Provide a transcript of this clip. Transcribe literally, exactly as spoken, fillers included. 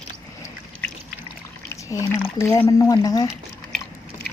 แช่น้ำเกลือให้มันนวลนะคะ